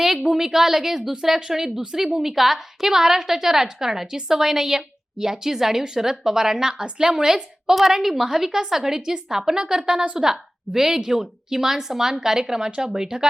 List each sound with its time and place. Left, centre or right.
0.3 s a woman's voice: centre
7.8 s a woman's voice: centre